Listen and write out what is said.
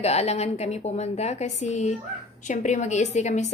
Nag-aalangan kami pumunta kasi syempre mag stay kami sa